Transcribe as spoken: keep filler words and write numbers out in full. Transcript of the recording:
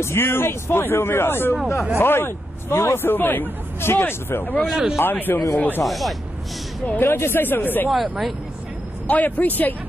Hey, it's You were fine. filming us. Fine. Hi. Fine. You were filming. Fine. She gets to film. We're all having a debate. I'm filming all the time. Fine. Can I just say something? Quiet, mate. I appreciate.